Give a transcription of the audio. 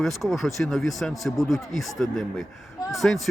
Обов'язково, що ці нові сенси будуть істинними. Сенсів.